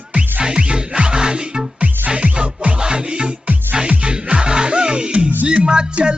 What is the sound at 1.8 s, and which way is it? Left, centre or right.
Music, right.